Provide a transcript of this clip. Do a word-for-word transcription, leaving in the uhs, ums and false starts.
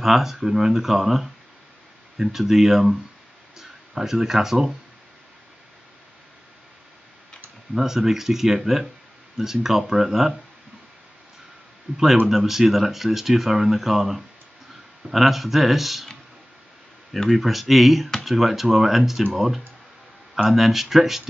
Path going around the corner into the um, back to the castle. And that's a big sticky out bit. Let's incorporate that. The player would never see that actually, it's too far in the corner. And as for this, if we press E to go back to our entity mode and then stretch